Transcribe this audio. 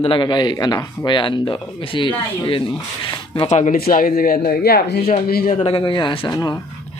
Talaga kay ano, Kuya Ando. Kasi yun eh. Makagalit sa akin si Kuya Ando. Yeah, pasensya, pasensya talaga kuya sa ano.